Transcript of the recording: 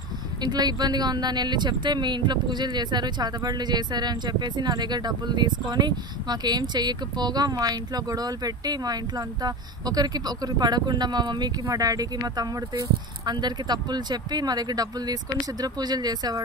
ఇంట్లో ఇబ్బందిగా ఉందని వెళ్ళి చెప్తే మీ ఇంట్లో పూజలు చేశారు, చేతబడులు చేశారు అని చెప్పేసి నా దగ్గర డబ్బులు తీసుకొని మాకేం చెయ్యకపోగా మా ఇంట్లో గొడవలు పెట్టి మా ఇంట్లో అంతా ఒకరికి ఒకరికి పడకుండా మా మమ్మీకి, మా డాడీకి, మా తమ్ముడికి అందరికీ తప్పులు చెప్పి మా దగ్గర డబ్బులు తీసుకొని శుద్ర పూజలు చేసేవాడు.